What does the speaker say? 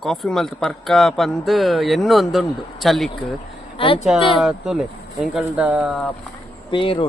Coffee ಮಲ್ತ್ ಪರ್ಕ ಪಂದ್ ಎನ್ನೊಂದುಂಡು ಚಲಿಕ್. ಅಂಚ ತುಲೆ ಎಂಕಲ್ಡ ಪೇರು.